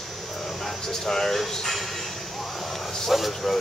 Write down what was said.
Maxxis tires, Summers Brothers.